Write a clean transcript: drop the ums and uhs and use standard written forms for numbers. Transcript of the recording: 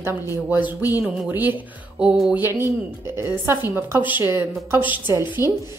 اللي هو زوين ومريح، ويعني صافي ما بقاوش تالفين.